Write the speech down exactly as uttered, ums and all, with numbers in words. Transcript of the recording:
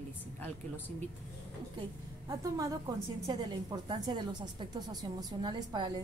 Al que los invito. Ok. ¿Ha tomado conciencia de la importancia de los aspectos socioemocionales para la